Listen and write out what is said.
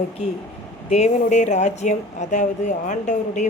நோக்கி, தேவனுடைய ராஜ்யம், அதாவது ஆண்டவருடைய.